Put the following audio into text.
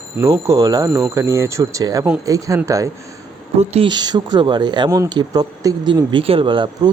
নৌকোওয়ালা নৌকা নিয়ে ছুটছে এবং এইখানটায় প্রতি শুক্রবারে, এমনকি প্রত্যেক দিন বিকেলবেলা।